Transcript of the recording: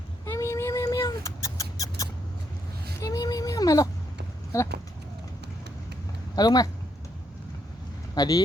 เมียวเมียวเมียวเมียวเมียวเมียวเมียว มาแล้ว มาแล้ว เอาลงมา มาดี